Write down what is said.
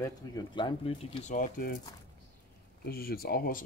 Blättrige und kleinblütige Sorte. Das ist jetzt auch was